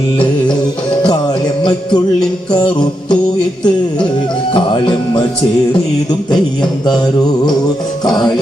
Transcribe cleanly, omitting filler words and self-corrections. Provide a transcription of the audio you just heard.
കാളിയമ്മയ്ക്കുള്ളിൽ കറുത്തു വിത്ത് കാളിയമ്മ ചേറിയതും തെയ്യന്താരോ.